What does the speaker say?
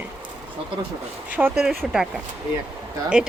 1700 টাকা। 1700 টাকা। এই একটা। এটা।